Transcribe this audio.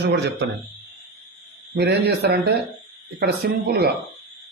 కూడా చెప్తాను నేను. మీరు ఏం చేస్తారంటే ఇక్కడ సింపుల్గా